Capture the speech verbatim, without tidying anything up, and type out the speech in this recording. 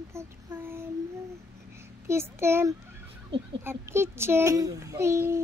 Touch my system. F T.